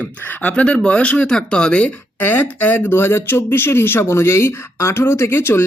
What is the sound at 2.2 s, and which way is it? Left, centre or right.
Speech, left.